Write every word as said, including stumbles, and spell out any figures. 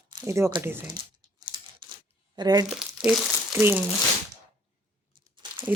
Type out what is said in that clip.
ఇది ఒక design, red with cream.